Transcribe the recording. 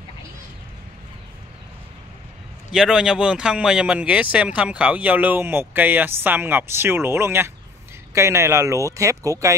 Dạ rồi, nhà vườn thân mời nhà mình ghé xem tham khảo giao lưu một cây sam ngọc siêu lũa luôn nha. Cây này là lũa thép của cây.